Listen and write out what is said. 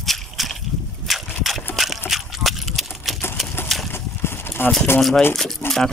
আর সুমন ভাই।